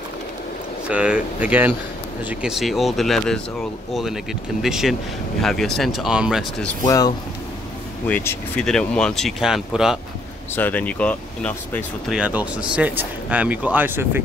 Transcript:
So again, as you can see, all the leathers are all in a good condition. You have your center armrest as well, which if you didn't want, you can put up. So then you got enough space for three adults to sit. You've got ISOFIX.